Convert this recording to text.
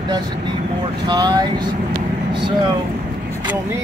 Doesn't need more ties. So you'll need